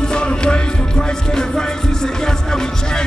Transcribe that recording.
On the praise, but Christ came and reigns. We said yes, now we change.